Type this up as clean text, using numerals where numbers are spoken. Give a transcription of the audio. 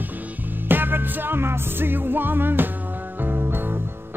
Every time I see a woman.